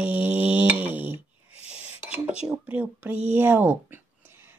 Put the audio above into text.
ชิวๆเปรี้ยวๆ